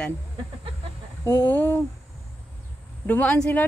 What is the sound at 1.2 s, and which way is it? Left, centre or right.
Speech, left.